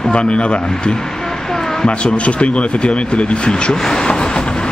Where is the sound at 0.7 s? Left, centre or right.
Centre.